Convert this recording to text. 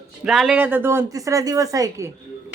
झाले का? तर दोन तिसरा दिवस आहे की.